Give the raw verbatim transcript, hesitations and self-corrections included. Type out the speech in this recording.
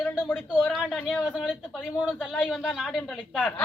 இரண்டு முடித்து ஓராண்டு அந்நியவாசம் அளித்து பதிமூணு செல்லாய் வந்தார் நாடு என்று அளித்தார்.